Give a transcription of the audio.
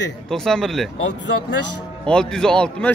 91lik. 660 660.